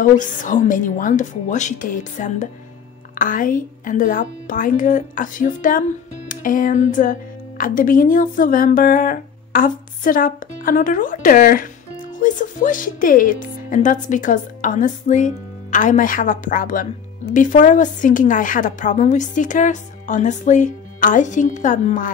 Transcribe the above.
So many wonderful washi tapes, and I ended up buying a few of them, and at the beginning of November I've set up another order, always of washi tapes, and that's because honestly I might have a problem. Before I was thinking I had a problem with stickers, honestly I think that my